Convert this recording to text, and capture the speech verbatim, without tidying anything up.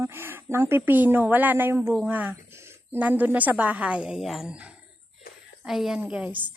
ng pipino. Wala na yung bunga. Nandun na sa bahay. Ayan. Ayan, guys.